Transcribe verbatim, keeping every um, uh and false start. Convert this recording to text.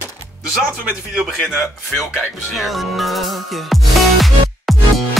Dus laten we met de video beginnen. Veel kijkplezier.